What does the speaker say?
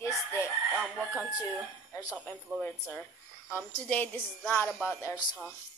This day, welcome to Airsoft Influencer. Today this is not about airsoft.